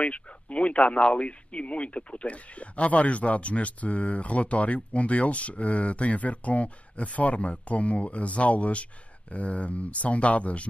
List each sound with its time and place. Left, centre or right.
0.0 s speech: left